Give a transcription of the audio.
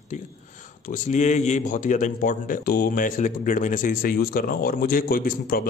ठीक है। तो इसलिए ये बहुत ही ज़्यादा इंपॉर्टेंट है। तो मैं इसे लगभग 1.5 महीने से इसे यूज़ कर रहा हूँ और मुझे कोई भी इसमें प्रॉब्लम।